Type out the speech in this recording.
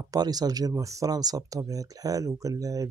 باريس سان جيرمان في فرنسا بطبيعة الحال، وكان لاعب.